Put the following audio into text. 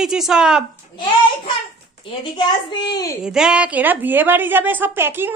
সব। এইখান এদিকে আসবি। এ দেখ, এরা বিয়ে বাড়ি যাবে, সব প্যাকিং।